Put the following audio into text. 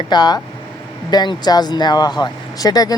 একটা bank charge নেওয়া হয়, সেটা কিন্তু।